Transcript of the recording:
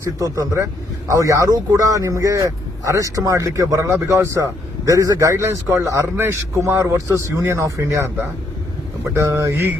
ಇತ್ತು ಅಂತಂದ್ರೆ ಅವ್ರು ಯಾರೂ ಕೂಡ ನಿಮಗೆ ಅರೆಸ್ಟ್ ಮಾಡಲಿಕ್ಕೆ ಬರಲ್ಲ, because there is a guidelines called Arnesh Kumar versus Union of India ಅಂತ. ಬಟ್ ಈ